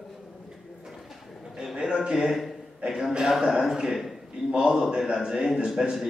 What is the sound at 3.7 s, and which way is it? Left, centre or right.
A man's voice, centre.